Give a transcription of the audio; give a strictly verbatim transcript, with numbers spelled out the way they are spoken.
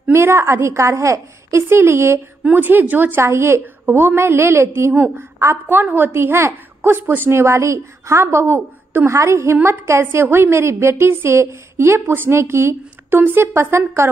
मेरा अधिकार है, इसीलिए मुझे जो चाहिए वो मैं ले लेती हूँ। आप कौन होती हैं कुछ पूछने वाली? हाँ बहू, तुम्हारी हिम्मत कैसे हुई मेरी बेटी से ये पूछने की? तुमसे पसंद कर।